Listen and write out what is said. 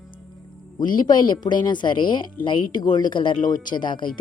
ఉల్లిపాయలు ఎప్పుడైనా సరే లైట్ గోల్డ్ కలర్లో వచ్చేదాకా అయితే.